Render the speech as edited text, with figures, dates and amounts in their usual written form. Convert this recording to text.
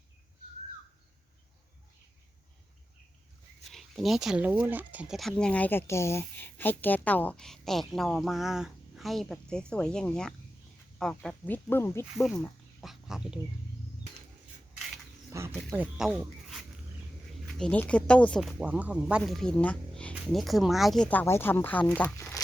ทีนี้ฉันรู้แล้ว ฉันจะทำยังไงกับแก ให้แกต่อแตกหน่อมา ให้แบบสวยๆอย่างเงี้ย ออกแบบวิดบึ้มวิดบึ้มอ่ะไปพาไปดู พาไปเปิดตู้ อันนี้คือตู้สุดหวงของบ้านยายพินนะ อันนี้คือไม้ที่จะไว้ทำพันธุ์จ้ะ